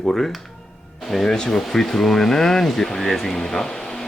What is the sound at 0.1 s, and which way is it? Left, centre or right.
Speech, centre.